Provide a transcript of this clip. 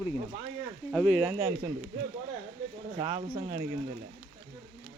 പിടിക്കണം, അത് വീഴാൻ ചാൻസ് ഉണ്ട്. സാഹസം കാണിക്കുന്നതല്ലേ.